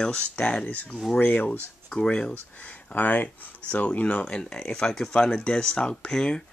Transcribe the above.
Status, grails. Alright, so, you know, and if I could find a deadstock pair,